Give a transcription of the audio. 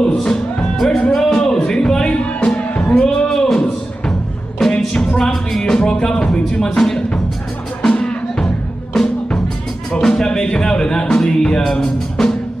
Where's Rose? Anybody? Rose. And she promptly broke up with me 2 months later. But we kept making out, and that really